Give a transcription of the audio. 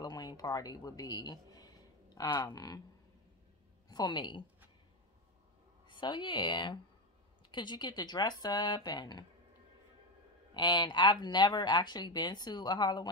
Halloween party would be for me. So yeah, because you get to dress up, and I've never actually been to a Halloween.